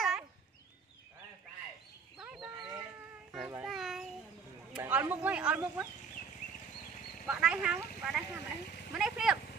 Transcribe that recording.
បាយបាយ បាយបាយ អល់មុខមកអល់មុខមកបក់ដៃហាងបក់ដៃហាងម្នេះម្នេះភ្លាម។